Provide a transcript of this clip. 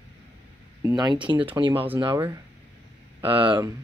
19 to 20 miles an hour.